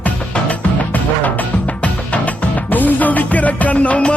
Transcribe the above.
நுங்கு விக்கிற கண்ணம்மா.